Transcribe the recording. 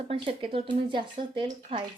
पण शक्यतो तुम्ही जास्त तेल खायचं.